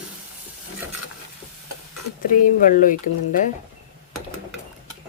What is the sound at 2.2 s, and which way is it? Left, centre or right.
Speech, left.